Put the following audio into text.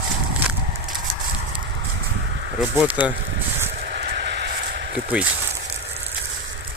Робота кипить.